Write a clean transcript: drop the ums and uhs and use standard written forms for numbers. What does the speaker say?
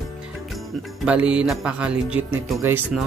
Bali, napaka-legit nito guys, no?